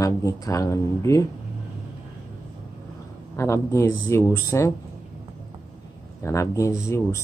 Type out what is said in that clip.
Ap gen 42. La n ap gen 05. La n ap gen 0.